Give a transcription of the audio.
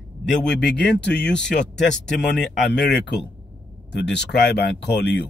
They will begin to use your testimony and miracle to describe and call you.